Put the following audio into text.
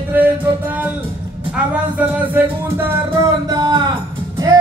En total, avanza la segunda ronda.